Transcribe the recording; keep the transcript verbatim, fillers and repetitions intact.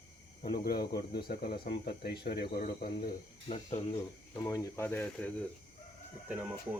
ಅನುಗ್ರಹ ಕೊರ್ದು ಸಕಲ ಸಂಪತ್ತು ಐಶ್ವರ್ಯ ಕೊರಡು ಪಂದ್ ನಟ್ಟೊಂದು ನಮ್ಮ ಒಂಜಿ ಪಾದಯಾತ್ರೆಗ್ ಇತ್ತೆ ನಮ್ಮ.